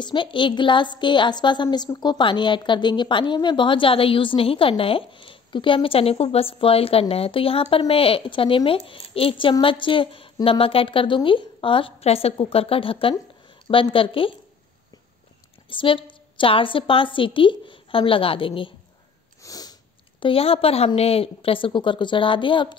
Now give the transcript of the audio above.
इसमें 1 गिलास के आसपास हम इसको पानी ऐड कर देंगे। पानी हमें बहुत ज़्यादा यूज़ नहीं करना है क्योंकि हमें चने को बस बॉयल करना है। तो यहाँ पर मैं चने में 1 चम्मच नमक ऐड कर दूंगी और प्रेशर कुकर का ढक्कन बंद करके इसमें 4 से 5 सीटी हम लगा देंगे। तो यहाँ पर हमने प्रेशर कुकर को चढ़ा दिया। अब